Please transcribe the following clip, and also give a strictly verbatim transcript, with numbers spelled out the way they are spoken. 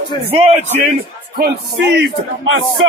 Virgin conceived a son.